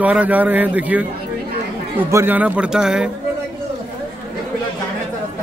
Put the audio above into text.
द्वारा जा रहे हैं, देखिए ऊपर जाना पड़ता है।